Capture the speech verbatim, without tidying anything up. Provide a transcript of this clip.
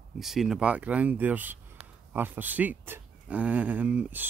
You see in the background there's Arthur's Seat. Um,